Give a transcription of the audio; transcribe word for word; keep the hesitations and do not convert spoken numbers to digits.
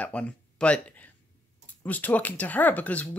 One. But I was talking to her because we.